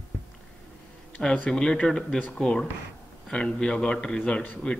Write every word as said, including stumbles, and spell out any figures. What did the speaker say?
I have simulated this code and we have got results. We